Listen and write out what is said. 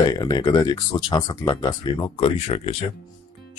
અને કદાચ 166 લાખ ગાંસડીનો કરી શકે છે.